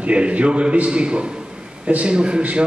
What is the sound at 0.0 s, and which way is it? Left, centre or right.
A man's voice, right.